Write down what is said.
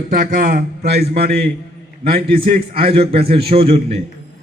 টাকা prize money 96 আয়োজক ব্যাচের সৌজন্যে।